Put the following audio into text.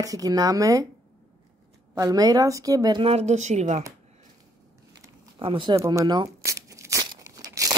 Ξεκινάμε. Παλμέιρας και Μπερνάρντο Σίλβα. Πάμε στο επόμενο.